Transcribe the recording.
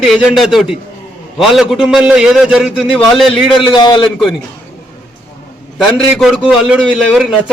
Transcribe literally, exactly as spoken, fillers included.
ఎజెండాతోటి వాళ్ళ కుటుంబంలో ఏదో జరుగుతుంది, వాళ్ళే లీడర్లు కావాలనుకొని తండ్రి, కొడుకు, అల్లుడు వీళ్ళు ఎవరికి నచ్చ.